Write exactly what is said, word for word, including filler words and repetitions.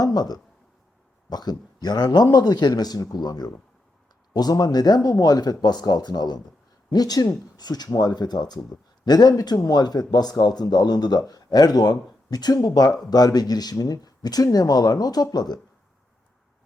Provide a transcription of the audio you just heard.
Yararlanmadı. Bakın, yararlanmadığı kelimesini kullanıyorum. O zaman neden bu muhalefet baskı altına alındı? Niçin suç muhalefete atıldı? Neden bütün muhalefet baskı altında alındı da Erdoğan bütün bu darbe girişiminin bütün nemalarını o topladı?